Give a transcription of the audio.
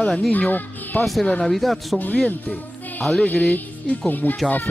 Cada niño pase la Navidad sonriente, alegre y con mucha fe.